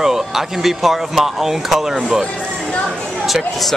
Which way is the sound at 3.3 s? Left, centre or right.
Centre.